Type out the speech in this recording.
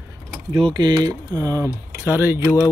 जो कि सारे जो है।